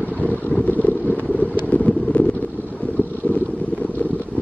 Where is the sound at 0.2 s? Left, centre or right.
Left.